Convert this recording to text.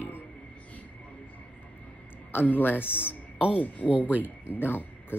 Unless, oh, well, wait, no, because